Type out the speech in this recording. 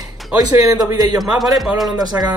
Hoy se vienen dos vídeos más, ¿vale? Paulo Londra saca